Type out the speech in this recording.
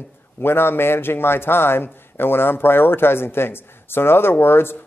when I'm managing my time and when I'm prioritizing things. So in other words,